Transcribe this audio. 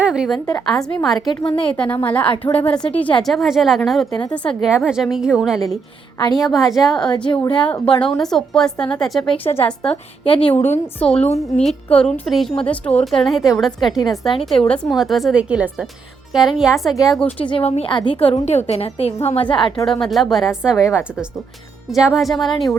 Everyone, तर आज मी मार्केटमधनं येताना मला आठवड्याभरासाठी ज्या ज्या भाज्या लागणार होत्या ना, त्या सगळ्या भाज्या मी घेऊन आलेली. आणि या भाज्या जेवढ्या बनवणं सोपं असतं ना, त्याच्यापेक्षा जास्त या निवडून, सोलून, नीट करून फ्रीजमध्ये स्टोअर करणं हे तेवढंच कठीण असतं आणि तेवढंच महत्त्वाचं देखील असतं. कारण या सगळ्या गोष्टी जेव्हा मी आधी करून ठेवते ना, तेव्हा माझा आठवड्यामधला बराचसा वेळ वाचत असतो. ज्या भाज्या मला निवड